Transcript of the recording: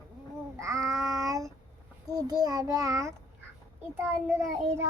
আর দিদি হবে আর এটা অন্য। এটা।